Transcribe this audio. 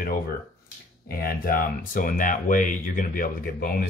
It over. And so in that way, you're going to be able to get bonus.